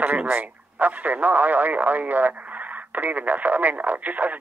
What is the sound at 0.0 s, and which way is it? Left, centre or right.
Speech, right.